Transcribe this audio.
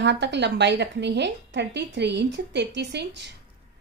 यहाँ तक लंबाई रखनी है 33 इंच, 33 इंच।